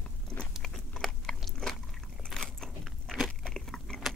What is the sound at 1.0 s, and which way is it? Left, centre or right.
Biting, centre.